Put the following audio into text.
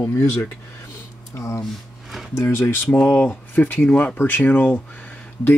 Music. There's a small 15 watt per channel.